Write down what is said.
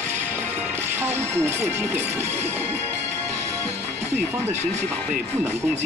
超捕获机会，对方的神奇宝贝不能攻击。